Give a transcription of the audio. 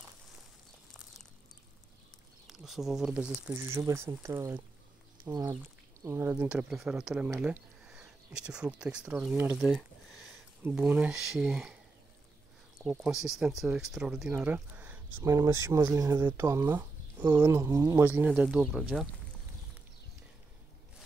O să vă vorbesc despre jujube, sunt unele dintre preferatele mele. Niște fructe extraordinar de bune și cu o consistență extraordinară. Se mai numesc și măsline de toamnă, nu, măsline de Dobrogea.